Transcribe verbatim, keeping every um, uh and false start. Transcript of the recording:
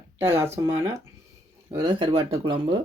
அட்டகாசமான ஒரு கருவாட்டு குழம்பு.